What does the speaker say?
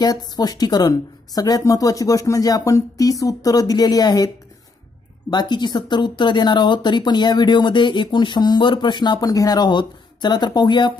स्पष्टीकरण. सगळ्यात महत्त्वाची गोष्ट म्हणजे आपण 30 उत्तरं दिलेली आहेत, बाकीची 70 उत्तरं देणार आहोत. तरी पण या व्हिडिओमध्ये एकूण 100 प्रश्न आपण घेणार आहोत. चला तर पाहूया.